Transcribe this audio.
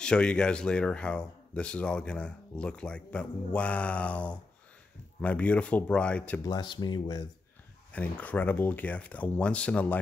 Show you guys later how this is all gonna look like. But wow, my beautiful bride to bless me with an incredible gift, a once in a